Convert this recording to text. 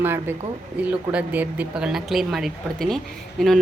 ಮಾಡಬೇಕು. ಇಲ್ಲೂ ಕೂಡ ದೇವ್ರ ದೀಪಗಳನ್ನ ಕ್ಲೀನ್ ಮಾಡಿ ಇಟ್ಬಿಡ್ತೀನಿ. ಇನ್ನು.